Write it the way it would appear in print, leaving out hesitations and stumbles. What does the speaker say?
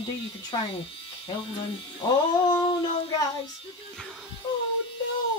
Do you can try and kill them. Oh no, guys. Oh no.